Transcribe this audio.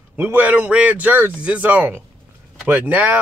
We wear them red jerseys, it's on. But now